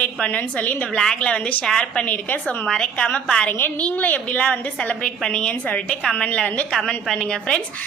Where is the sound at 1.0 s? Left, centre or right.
Centre.